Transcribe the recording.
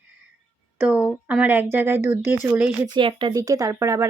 তো আমার এক জায়গায় দুধ দিয়ে চলে এসেছি একটা দিকে, তারপর আবার।